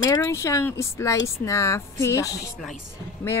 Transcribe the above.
Meron siyang slice na fish. Isda na slice.